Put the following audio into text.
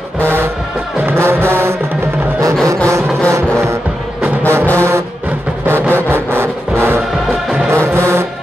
(no speech)